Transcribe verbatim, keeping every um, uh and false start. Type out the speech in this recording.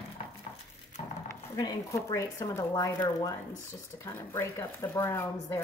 We're gonna incorporate some of the lighter ones just to kind of break up the browns there.